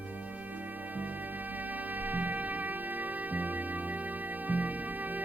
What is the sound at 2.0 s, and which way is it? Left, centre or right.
Music, right.